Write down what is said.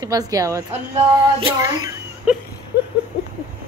के पास गया हुआ था। अल्लाह जान।